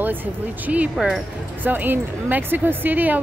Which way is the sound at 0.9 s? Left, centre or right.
Centre.